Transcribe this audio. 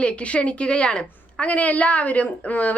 ക്ഷണിക്കുകയാണ്. അങ്ങനെ എല്ലാവരും.